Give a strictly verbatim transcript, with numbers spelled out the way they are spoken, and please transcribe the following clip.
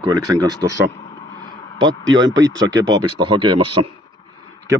Koiliksen kanssa tuossa Pattijoen pizza kebabista hakemassa.